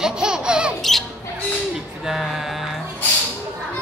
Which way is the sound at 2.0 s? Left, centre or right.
Centre.